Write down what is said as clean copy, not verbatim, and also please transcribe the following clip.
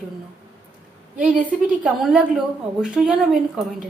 জন্য। এই রেসিপিটি কেমন লাগলো অবশ্যই জানাবেন কমেন্টে।